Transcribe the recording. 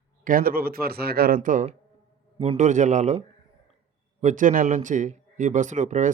కేంద్ర ప్రభుత్వ సహకారంతో గుంటూరు జిల్లాలో వచ్చే నెల నుంచి ఈ బస్సులు ప్రవేశ.